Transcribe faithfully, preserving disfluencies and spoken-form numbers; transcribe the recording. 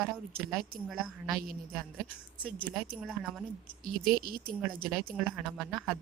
ಅವರು ಜುಲೈ ತಿಂಗಳ ಹಣ ಏನಿದೆ ಅಂದರೆ, ಸೊ ಜುಲೈ ತಿಂಗಳ ಹಣವನ್ನು ಇದೇ ಈ ತಿಂಗಳ ಜುಲೈ ತಿಂಗಳ ಹಣವನ್ನು.